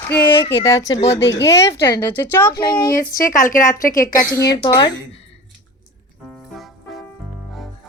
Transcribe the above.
Cake, এটা হচ্ছে birthday gift, আর এটা হচ্ছে চকলেট নিয়ে এসছে কালকে রাত্রে কেক কাটিং এর পর।